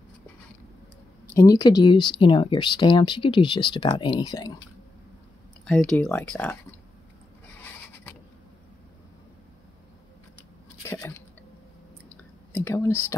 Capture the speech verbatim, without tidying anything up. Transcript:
And you could use, you know, your stamps. You could use just about anything. I do like that. Okay. I think I want to stop.